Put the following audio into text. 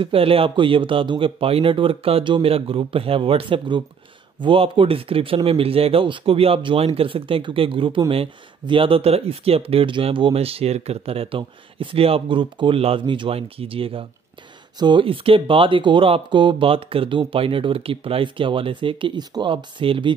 पहले आपको ये बता दूं कि पाई नेटवर्क का जो मेरा ग्रुप है व्हाट्सएप ग्रुप, वो आपको डिस्क्रिप्शन में मिल जाएगा, उसको भी आप ज्वाइन कर सकते हैं, क्योंकि ग्रुप में ज़्यादातर इसकी अपडेट जो है वो मैं शेयर करता रहता हूँ, इसलिए आप ग्रुप को लाजमी ज्वाइन कीजिएगा। सो इसके बाद एक और आपको बात कर दूं पाई नेटवर्क की प्राइस के हवाले से कि इसको आप सेल भी